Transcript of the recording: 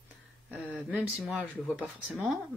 Même si moi je le vois pas forcément.